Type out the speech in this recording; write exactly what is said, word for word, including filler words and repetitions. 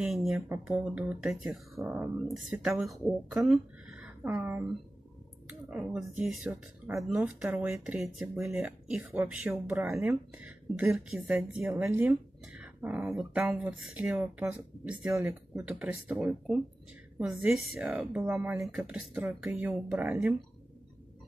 По поводу вот этих э, световых окон. Э, вот здесь вот одно, второе и третье были. Их вообще убрали. Дырки заделали. А, вот там вот слева сделали какую-то пристройку. Вот здесь была маленькая пристройка, ее убрали.